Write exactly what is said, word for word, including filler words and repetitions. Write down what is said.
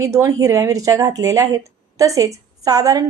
मी दोन हिरव्या मिरच्या घातलेल्या आहेत. तसेच साधारण.